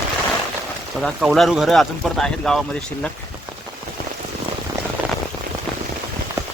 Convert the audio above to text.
बघा, कौलारू घरं अजून परत आहेत गावामध्ये शिल्लक.